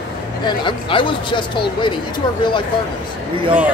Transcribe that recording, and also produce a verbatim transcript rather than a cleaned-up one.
And I, I was just told waiting, you two are real life partners. We are.